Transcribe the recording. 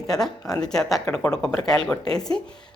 కదా, అందుచేత అక్కడ కూడా కొబ్బరికాయలు కొట్టేసి.